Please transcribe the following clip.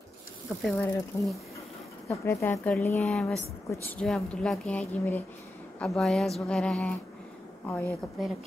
कपड़े वगैरह रखूँगी। कपड़े तैयार कर लिए हैं, बस कुछ जो है अब्दुल्ला के हैं, ये मेरे अबायाज़ वगैरह हैं और ये कपड़े रखे।